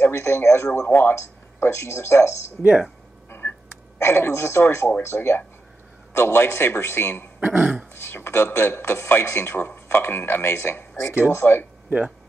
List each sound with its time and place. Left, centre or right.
0.0 s speech: left
3.3 s a sound: left
4.0 s a man's voice: left
7.4 s speech: right
7.9 s a man's voice: left